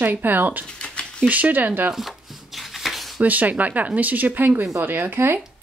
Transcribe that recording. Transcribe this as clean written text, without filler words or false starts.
Shape out, you should end up with a shape like that, and this is your penguin body, okay?